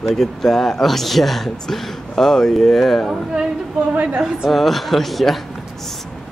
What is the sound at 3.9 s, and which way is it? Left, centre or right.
Speech, right.